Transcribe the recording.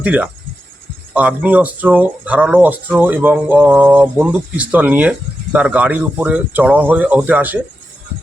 আগ্নেয়াস্ত্র, ধারালো অস্ত্র এবং বন্দুক পিস্তল নিয়ে তার গাড়ির উপরে চড়াও হতে আসে।